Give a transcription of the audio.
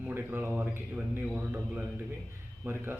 3 ఎకరాల వారికి ఇవన్నీ కూడా డబ్బులు అనేటివి మరి కాస్త.